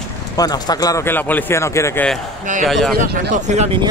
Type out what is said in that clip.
Bueno, está claro que la policía no quiere que haya. Han cogido a mi.